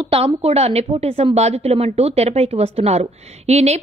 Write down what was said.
తాము కూడా నెపోటిజం బాధితులమంటూ తెరపైకి వస్తున్నారు. ఈ